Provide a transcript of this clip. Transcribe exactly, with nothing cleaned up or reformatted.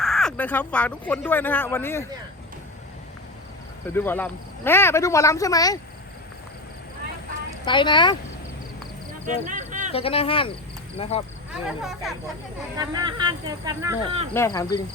กนะครับ ฝากทุกคนด้วยนะฮะวันนี้ ไปดูหมอลำแม่ไปดูหมอลำใช่ไหม ไปนะ เจอกันหน้าห้างนะครับ กันหน้าห้างเจอกันหน้า แม่ ห้าง แม่ถามจริง